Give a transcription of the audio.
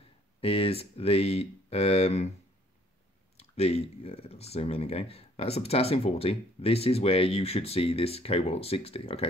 is the zoom in again. That's the potassium 40. This is where you should see this cobalt 60. Okay,